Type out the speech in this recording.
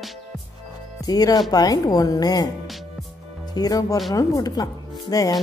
0.1. 0 போடுறனாலும் போட்டுக்கலாம். இதான்.